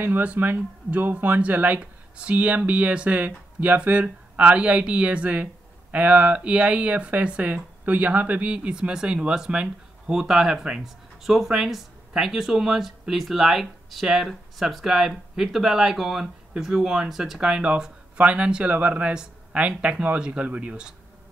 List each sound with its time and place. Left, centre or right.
0.0 s speech: right